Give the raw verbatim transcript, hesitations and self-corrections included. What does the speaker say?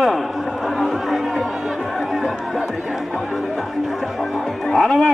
Ana.